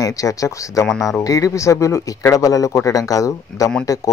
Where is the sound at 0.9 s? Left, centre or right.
Centre.